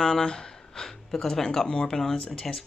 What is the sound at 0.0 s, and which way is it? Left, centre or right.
Gasp, left.